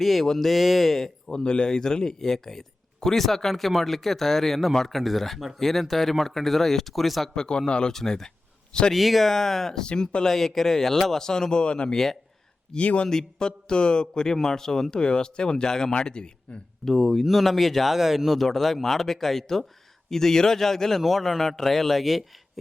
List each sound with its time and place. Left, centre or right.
0.0 s speech: centre
1.5 s speech: left; by 7.3 s centre
7.3 s speech: centre
8.9 s speech: centre; by 10.2 s left
10.2 s speech: centre; by 13.1 s left
13.1 s speech: centre
16.8 s speech: centre
18.3 s speech: centre